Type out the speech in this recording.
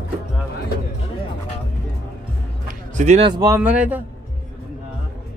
Сиденья si bormi edi?